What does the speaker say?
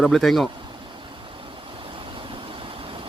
Korang boleh tengok.